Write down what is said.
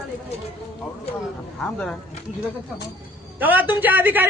तेव्हा तुमचे अधिकारी.